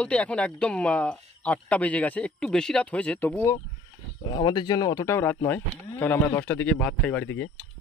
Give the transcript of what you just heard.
বলতে এখন একদম 8টা বেজে গেছে, একটু বেশি রাত হয়েছে, তবুও আমাদের জন্য অতটাও রাত নয়, কারণ আমরা 10টার দিকে ভাত খাই বাড়িতে গিয়ে।